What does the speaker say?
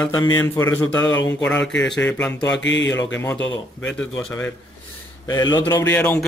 También fue resultado de algún coral que se plantó aquí y lo quemó todo. Vete tú a saber. El otro Briareum que